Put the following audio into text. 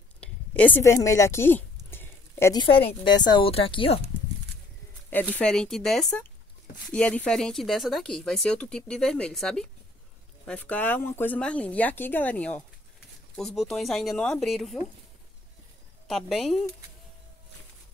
Esse vermelho aqui é diferente dessa outra aqui, ó. É diferente dessa e é diferente dessa daqui. Vai ser outro tipo de vermelho, sabe? Vai ficar uma coisa mais linda. E aqui, galerinha, ó, os botões ainda não abriram, viu? Tá bem.